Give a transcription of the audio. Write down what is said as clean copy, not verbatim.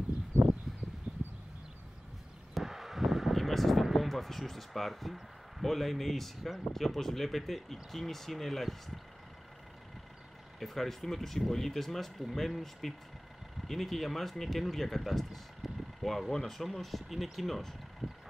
Είμαστε στον κόμβο Αφισού στη Σπάρτη, όλα είναι ήσυχα και όπως βλέπετε η κίνηση είναι ελάχιστη. Ευχαριστούμε τους συμπολίτες μας που μένουν σπίτι. Είναι και για μας μια καινούρια κατάσταση. Ο αγώνας όμως είναι κοινός.